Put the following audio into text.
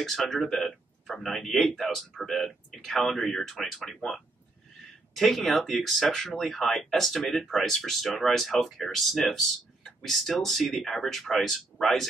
600 a bed from $98,000 per bed in calendar year 2021. Taking out the exceptionally high estimated price for Stonerise Healthcare SNFs, we still see the average price rising.